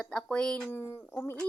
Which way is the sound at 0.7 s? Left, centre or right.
Left.